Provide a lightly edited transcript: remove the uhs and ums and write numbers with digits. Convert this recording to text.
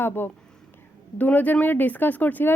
খাবো। দুজন মিলে ডিসকাস করছিলাম।